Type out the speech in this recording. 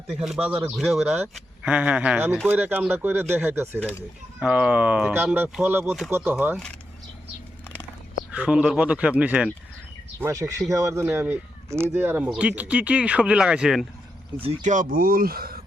খালি বাজারে ঘুরে বেড়ায়। হ্যাঁ হ্যাঁ হ্যাঁ আমি কইরে কামটা কইরে দেখাইতেছি রাইজে। ও। কামটা ফলপতি কত হয়। সুন্দর পদক্ষেপ নিছেন। মাসে শিখাবার জন্য আমি নিজে আরম্ভ করছি। কি কি কি সবজি লাগাইছেন? জিকা, ভুল।